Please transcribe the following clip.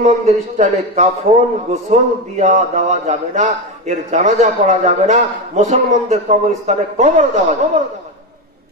মুসলমানদের স্টাইলে কাফন গোসল দেওয়া যাবে না, এর জানাজা পড়া যাবে না, মুসলমানদের কবরস্থানে কবর দেওয়া যাবে না।